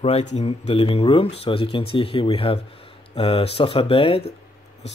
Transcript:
Right in the living room. So as you can see here, we have a sofa bed.